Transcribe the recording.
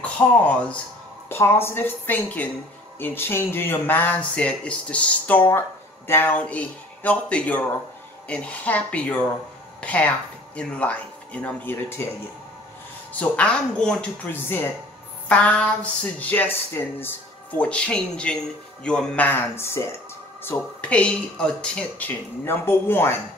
Because positive thinking and changing your mindset is to start down a healthier and happier path in life. And I'm here to tell you. So I'm going to present 5 suggestions for changing your mindset. So pay attention. Number 1.